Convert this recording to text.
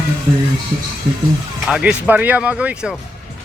Number 62. Agis Barya mga gawiks oh.